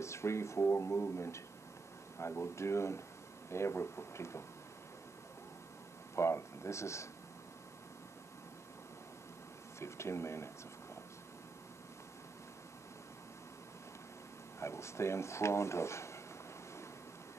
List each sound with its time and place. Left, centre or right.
0.0 s speech: left
6.1 s speech: left
9.8 s speech: left
14.6 s speech: left